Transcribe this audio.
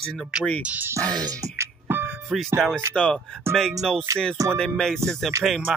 In the breed. Hey. Freestyling stuff make no sense when they make sense and paint my.